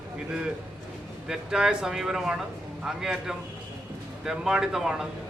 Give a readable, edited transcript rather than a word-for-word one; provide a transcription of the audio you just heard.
ഇത് തെറ്റായ സമീപനമാണ്, അങ്ങേയറ്റം തെമ്മാടിത്തമാണ്.